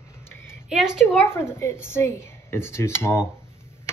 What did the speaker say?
Yeah, it's too hard for it to see. It's too small.